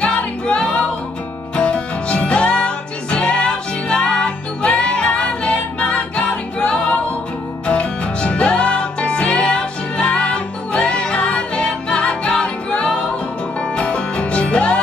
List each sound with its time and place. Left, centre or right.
0.0 s music: left